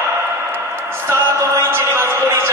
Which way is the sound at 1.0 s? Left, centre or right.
Right.